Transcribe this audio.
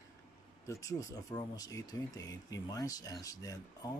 The truth of Romans 8:28 reminds us that all